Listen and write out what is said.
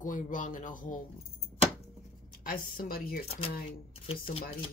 Going wrong in a home. I see somebody here crying for somebody.